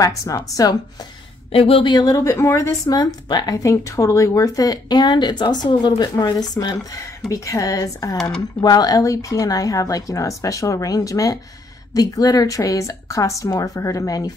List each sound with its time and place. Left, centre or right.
0.0 s speech: left
1.8 s speech: left
2.1 s speech: left
2.9 s speech: left
4.9 s speech: left
7.2 s speech: left
8.4 s speech: left